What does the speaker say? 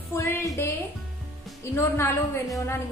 Full day இன்னொரு நாளும் வேணும்னா நீங்க.